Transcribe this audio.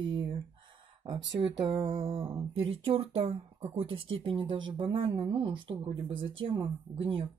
И все это перетерто, в какой-то степени даже банально. Ну, что вроде бы за тема, гнев.